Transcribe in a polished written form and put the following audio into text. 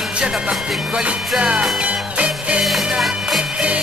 Mangiata tante qualità. Titina, Titina.